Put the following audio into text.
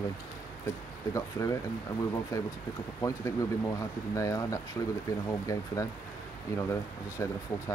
They got through it, and we were both able to pick up a point. I think we'll be more happy than they are, naturally, with it being a home game for them. You know, as I said, they're a full-time.